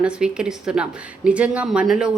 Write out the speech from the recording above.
స్వీకరిస్తున్నాం. నిజంగా మనలో.